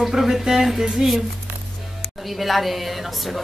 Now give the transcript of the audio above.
Promettente, sì. Rivelare le nostre cose.